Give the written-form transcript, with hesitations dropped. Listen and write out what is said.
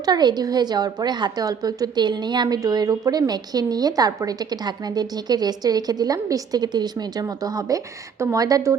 Ready হয়ে যাওয়ার পরে হাতে অল্প একটু তেল নিয়ে আমি ডোয়ের উপরে মেখে নিয়ে তারপর এটাকে ঢাকনা দিয়ে ঢেকে রেস্টে রেখে দিলাম। 20 থেকে 30 মিনিটের মতো হবে। তো ময়দার ডো.